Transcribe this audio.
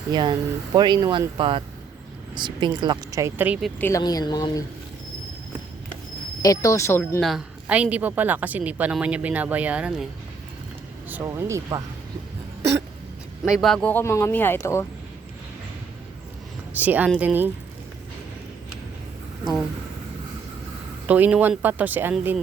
Yan, 4 in 1 pot. Si Pink Lakchay. 350 lang yan, mga mi. Ito, sold na. Ay, hindi pa pala kasi hindi pa naman niya binabayaran eh. So, hindi pa. May bago ako, mga mi, ha. Ito oh. Si Anthony. Oh. 2 in 1 pa to si Anthony.